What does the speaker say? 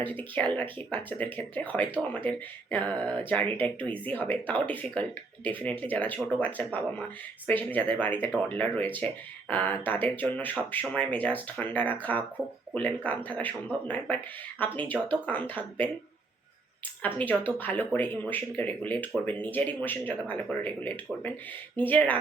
যদি খেয়াল রাখি বাচ্চাদের ক্ষেত্রে, হয়তো আমাদের জার্নিটা একটু ইজি হবে, তাও ডিফিকাল্ট ডেফিনেটলি। যারা ছোটো বাচ্চার বাবা মা, স্পেশালি যাদের বাড়িতে টডলার রয়েছে, তাদের জন্য সবসময় মেজাজ ঠান্ডা রাখা, খুব কুল অ্যান্ড কাম থাকা সম্ভব নয়। বাট আপনি যত কাম থাকবেন, আপনি যত ভালো করে ইমোশনকে রেগুলেট করবেন, নিজের ইমোশন যত ভালো করে রেগুলেট করবেন, নিজের রাগ।